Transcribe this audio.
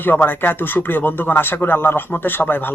বারাকাতুহু। সুপ্রিয় বন্ধুগণ, আশা করি আল্লাহর রহমতে সবাই ভালো।